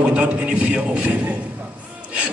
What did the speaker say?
Without any fear or favor.